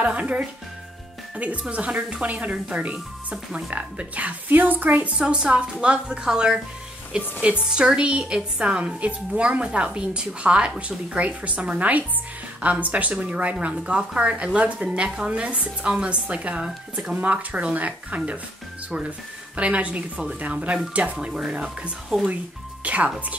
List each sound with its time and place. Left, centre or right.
0.0 s speech: right
5.1 s a woman's voice: centre
21.3 s a woman's voice: centre
22.8 s speech: right